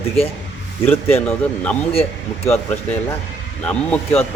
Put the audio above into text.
ಇರುತ್ತೆ ಅನ್ನೋದು ನಮಗೆ ಮುಖ್ಯವಾದ ಪ್ರಶ್ನೆ ಅಲ್ಲ. ನಮ್ಮ ಮುಖ್ಯವಾದ.